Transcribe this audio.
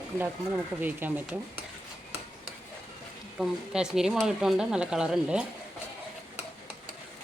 ഉണ്ടാക്കുമ്പോൾ നമുക്ക് ഉപയോഗിക്കാൻ പറ്റും. ഇപ്പം കാശ്മീരി മുളക് ഇട്ടുകൊണ്ട് നല്ല കളറുണ്ട്.